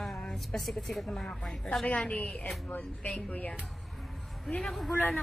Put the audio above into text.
Pasikot-sikot ng mga kwento. Sabi nga ni Edmond kay Kuya, "Kuya, naguguluhan.